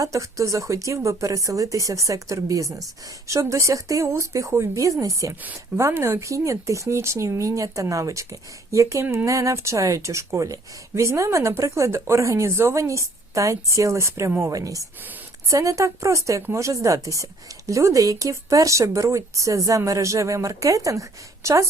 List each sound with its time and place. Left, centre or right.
0.0 s speech: right
5.7 s speech: right
14.5 s speech: right